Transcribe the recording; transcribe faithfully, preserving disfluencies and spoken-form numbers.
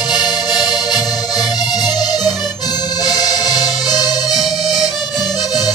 (no speech)